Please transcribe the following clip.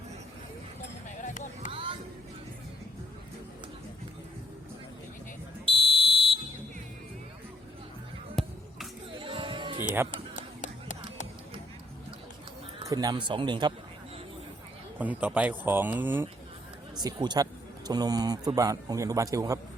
โอเคครับ ขึ้นนำ2-1ครับ คนต่อไปของ สิคูชัดชมรมฟุตบอลโรงเรียนอนุบาลชัยภูมิครับ